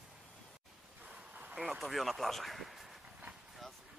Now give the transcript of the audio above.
No to wio na plażę.